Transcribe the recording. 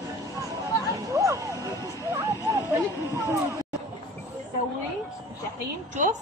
سوي الحين شوف.